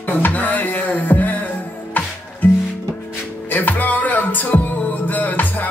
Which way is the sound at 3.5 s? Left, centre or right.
Left.